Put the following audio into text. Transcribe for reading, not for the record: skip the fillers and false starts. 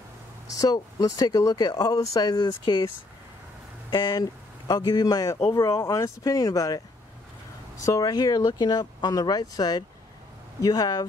So let's take a look at all the sides of this case, and I'll give you my overall honest opinion about it. So right here, looking up on the right side, you have